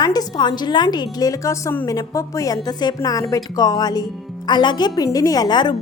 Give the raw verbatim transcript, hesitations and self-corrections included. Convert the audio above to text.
అలాంటి స్పాంజ్ లాంటి ఇడ్లీల కోసం మినపప్పు ఎంతసేపు నానబెట్టుకోవాలి, అలాగే పిండిని ఎలా రుబ్బు.